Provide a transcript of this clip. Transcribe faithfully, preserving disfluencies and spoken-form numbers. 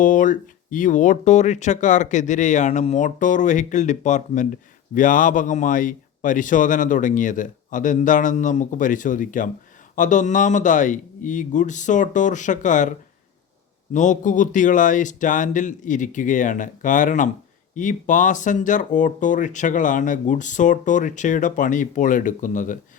അപ്പോൾ ഈ ഓട്ടോറിക്ഷക്കാർക്കെതിരെയാണ് motor vehicle department വ്യാപകമായി പരിശോധന തുടങ്ങിയത്. അതെന്താണെന്ന് നമുക്ക് പരിശോധിക്കാം. അതൊന്നാമതായി ഈ ഗുഡ്സ് ഓട്ടോറിക്ഷക്കാർ നോക്കുകുത്തികളായി സ്റ്റാൻഡിൽ ഇരിക്കുകയാണ്. കാരണം ഈ പാസഞ്ചർ ഓട്ടോറിക്ഷകളാണ് ഗുഡ്സ് ഓട്ടോറിക്ഷയുടെ പണി ഇപ്പോൾ എടുക്കുന്നത്.